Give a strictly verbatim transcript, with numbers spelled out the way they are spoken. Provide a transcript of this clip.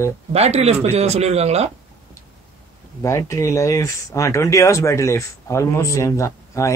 Battery life பற்றி ஏதாவது சொல்லியிருக்காங்களா? Battery life ah twenty hours battery life almost same தான்.